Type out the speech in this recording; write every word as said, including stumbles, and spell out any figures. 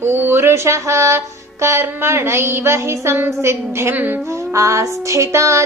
पूरुषः। कर्मणैव हि संसिद्धिम् आस्थिता।